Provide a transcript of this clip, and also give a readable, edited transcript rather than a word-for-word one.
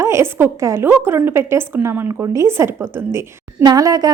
ఎస్కొక్కాయలు ఒక 2 పెట్టేసుకున్నాం అనుకోండి సరిపోతుంది. నాలాగా.